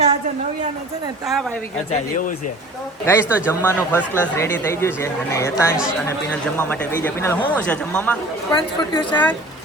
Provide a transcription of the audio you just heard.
આજે નવ્યાને છે ને તાવ આવી ગયો. અચ્છા, એવું છે. ગાઈસ, તો જમવાનું first class ready થઈ ગયું છે અને હેતાંશ અને પિનલ જમવા માટે બેસી ગયા. પિનલ, શું છે જમવામાં? પંચકુટિયું શાક.